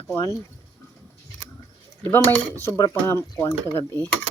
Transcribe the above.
Kuan. Di ba may sobra pa nga kuan kagab-i?